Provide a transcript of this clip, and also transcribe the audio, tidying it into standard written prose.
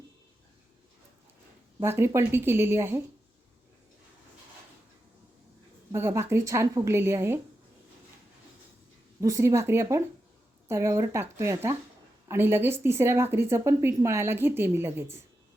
भाकरी पलटी केलेली आहे. बघा, भाकरी छान फुगलेली आहे. दुसरी भाकरी आपण तव्यावर टाकतोय आता आणि लगेच तिसऱ्या भाकरीचं पण पीठ मळायला घेते मी लगेच.